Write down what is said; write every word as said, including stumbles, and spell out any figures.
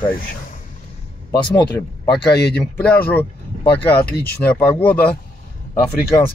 Посмотрим. Пока едем к пляжу, пока отличная погода. Африканский.